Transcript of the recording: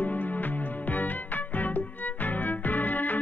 (no speech)